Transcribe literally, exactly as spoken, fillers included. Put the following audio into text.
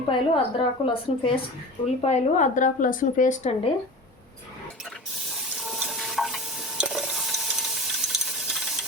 ఉల్లిపాయలు అద్రాకు లసన్ పేస్ట్, ఉల్లిపాయలు అద్రాకు లసన్ పేస్ట్ అండి.